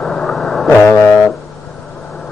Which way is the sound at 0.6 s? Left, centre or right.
Left.